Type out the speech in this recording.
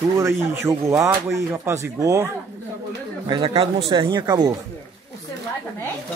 E jogou água e apaziguou. Mas a casa do Monserrinha acabou. O celular também?